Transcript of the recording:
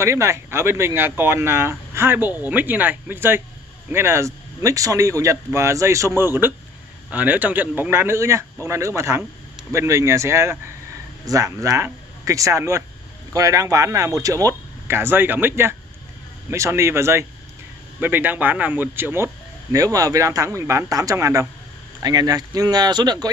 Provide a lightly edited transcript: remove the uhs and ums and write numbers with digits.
Clip này ở bên mình còn hai bộ mic như này, mic dây, nghĩa là mic Sony của Nhật và dây Sommer của Đức. Nếu trong trận bóng đá nữ nhá, bóng đá nữ mà thắng, bên mình sẽ giảm giá kịch sàn luôn. Con này đang bán là 1,1 triệu cả dây cả mic nhá, mic Sony và dây. Bên mình đang bán là 1,1 triệu. Nếu mà Việt Nam thắng mình bán 800.000 đồng anh em nha. Nhưng số lượng có.